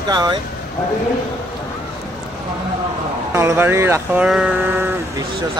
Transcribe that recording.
হয়। নলবাৰীৰ ৰাসৰ দৃশ্য।